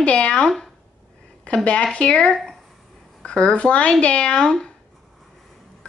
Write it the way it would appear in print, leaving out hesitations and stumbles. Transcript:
Down, come back here, curved line down,